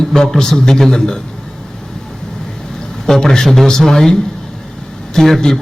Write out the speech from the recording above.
Doctor ശ്രദ്ധിക്കുന്നുണ്ട്. Operation ദിവസമായി. തിയേറ്ററിൽ.